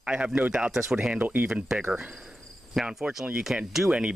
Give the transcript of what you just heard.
I have no doubt this would handle even bigger. Now, unfortunately, you can't do any